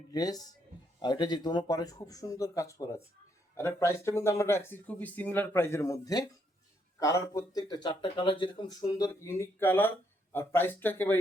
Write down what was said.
Dress. আর এটা যে দোনো পাড়ে খুব সুন্দর কাজ করা আছে। আর প্রাইসটা কিন্তু আমরা রাখছি খুবই সিমিলার প্রাইসের মধ্যে। কালার প্রত্যেকটা চারটা কালার যেরকম সুন্দর ইউনিক কালার, আর প্রাইসটা একেবারে।